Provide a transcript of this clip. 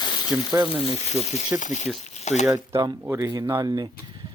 чим впевнений, що підшипники стоять там оригінальні.